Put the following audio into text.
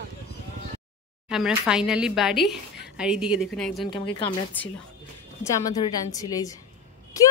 আমরা ফাইনালি বাড়ি। আর এইদিকে দেখুন একজনকে আমাকে কামড়াচ্ছিল, জামা ধরে টানছিল। এই যে কি।